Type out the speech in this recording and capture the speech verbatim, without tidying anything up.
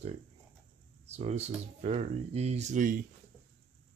So this is very easily.